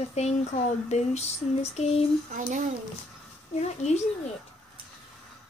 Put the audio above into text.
A thing called boost in this game. I know. You're not using it.